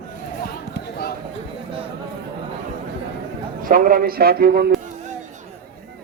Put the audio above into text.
সংগ্রামী সাথী বন্ধু।